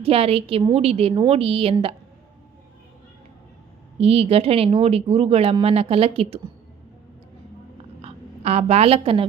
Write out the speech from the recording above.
ವಿದ್ಯಾರೇಖೆ ಮೂಡಿದೆ ನೋಡಿ ಎಂದ. ಈ ಘಟನೆ ನೋಡಿ ಗುರುಗಳ ಮನ ಕಲಕಿತು. ಆ ಬಾಲಕನ.